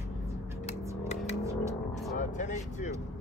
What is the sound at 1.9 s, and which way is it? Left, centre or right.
Vehicle, left.